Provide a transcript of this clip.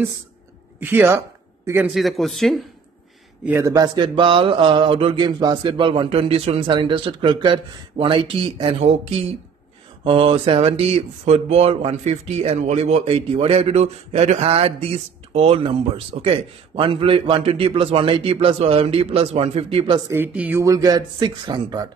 Here you can see the question. Yeah, the basketball, outdoor games, basketball, 120 students are interested, cricket 180 and hockey 70, football 150 and volleyball 80. What do you have to do? You have to add these all numbers. Okay, 120 plus 180 plus 70 plus 150 plus 80, you will get 600.